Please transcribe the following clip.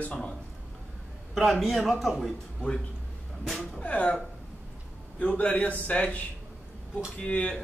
Sua nota? Pra mim é nota 8. 8. Pra mim é nota 8. É, eu daria 7, porque.